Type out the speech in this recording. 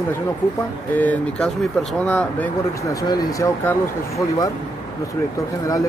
Fundación Ocupa. En mi caso, mi persona, vengo en representación del licenciado Carlos Jesús Olivar, nuestro director general de